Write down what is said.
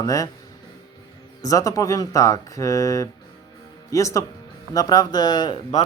Za to powiem tak, jest to naprawdę bardzo